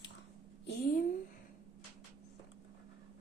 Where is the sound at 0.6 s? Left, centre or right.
Left.